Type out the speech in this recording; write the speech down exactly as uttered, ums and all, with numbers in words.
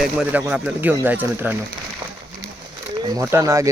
बॅगमध्ये टाकून आपल्याला घेऊन जायचं मित्रांनो. मोठा नाग आहे.